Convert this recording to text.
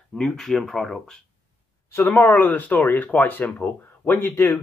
Nutrien products. So the moral of the story is quite simple. When you do